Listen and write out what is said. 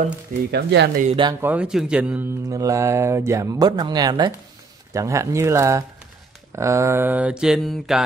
Thì Cám Gian thì đang có cái chương trình là giảm bớt 5.000 đấy. Chẳng hạn như là trên cái.